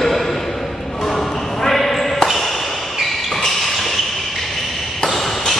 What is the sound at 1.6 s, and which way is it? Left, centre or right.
Ping, centre.